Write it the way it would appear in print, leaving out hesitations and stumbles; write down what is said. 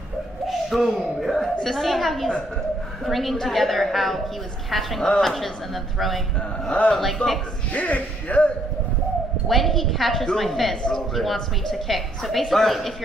Boom, yeah. So see how he's bringing together how he was catching the punches and then throwing the leg kicks? Kick, yeah. When he catches my fist, he wants me to kick. So basically, if you're